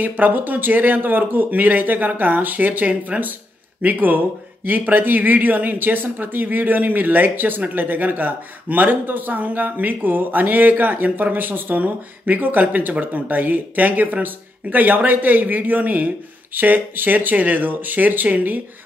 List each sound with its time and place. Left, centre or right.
0.0 s speech: right